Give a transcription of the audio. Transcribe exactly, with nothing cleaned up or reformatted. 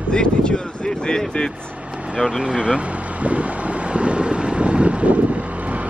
Zift içiyoruz, zift, zift. Zift. Gördüğünüz gibi.